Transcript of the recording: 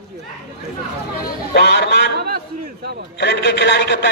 अरमान front के खिलाड़ी के।